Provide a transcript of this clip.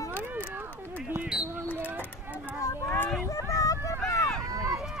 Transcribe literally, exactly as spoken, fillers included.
Wanna go to the beach one day in Miami?